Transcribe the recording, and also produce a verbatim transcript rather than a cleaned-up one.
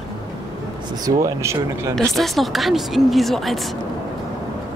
Es ist so eine schöne kleine Stadt. Dass Das noch gar nicht irgendwie so als